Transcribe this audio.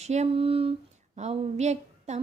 అవ్యక్తం.